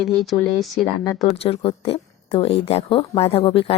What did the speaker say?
চলে এসেছি রান্না তোড়জোড় করতে। তো এই দেখো বাঁধাকপি।